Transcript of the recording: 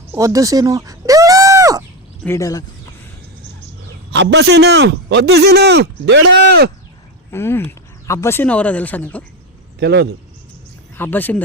వద్దు సీను దేవుడా! నీ డైలాగ్. అబ్బా సీను, వద్దు సీను, దేవుడు. అబ్బా సీను ఎవరో తెలుసా నీకు? తెలియదు. అబ్బా సీను.